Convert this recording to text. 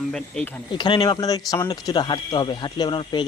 নামবেন এইখানে। এখানে নেমে আপনাদের সামান্য কিছুটা হাঁটতে হবে, হাঁটলে আপনারা পেয়ে।